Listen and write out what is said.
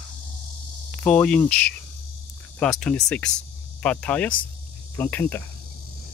4-inch plus 26 fat tires from Kenda.